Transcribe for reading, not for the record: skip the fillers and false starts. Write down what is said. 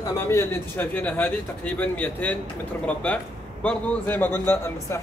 الأمامية اللي أنتم شايفينها هذه تقريبا 200 متر مربع، برضو زي ما قلنا المساحة.